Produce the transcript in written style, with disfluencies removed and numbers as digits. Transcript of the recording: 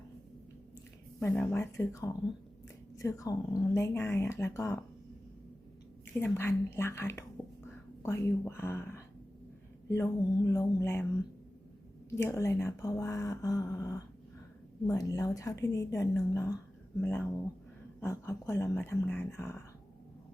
เหมือนแบบว่าซื้อของได้ง่ายอะแล้วก็ ที่สำคัญราคาถูกกว่าอยู่โรงแรม เยอะเลยนะ เพราะว่า เหมือนเราเช่าที่นี่เดือนหนึ่งเนาะเรา ครอบครัวเรามาทำงาน